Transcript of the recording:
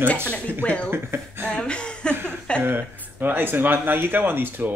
Definitely will. Yeah. Well, excellent. Right, now you go on these tours.